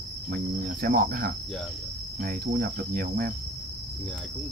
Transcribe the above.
Mình xe mọt đó hả? Dạ. Ngày thu nhập được nhiều không em? Ngày cũng.